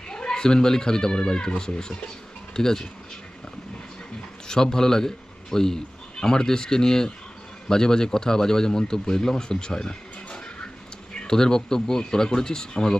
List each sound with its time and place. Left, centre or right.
0.1 s speech: centre
4.4 s a man's voice: centre
11.1 s speech: centre